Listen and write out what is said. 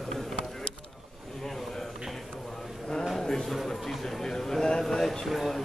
Beh, ci vuole.